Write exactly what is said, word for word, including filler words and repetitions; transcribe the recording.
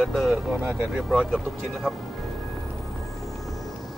Girder ก็น่าจะเรียบร้อยเกือบทุกชิ้นแล้วครับ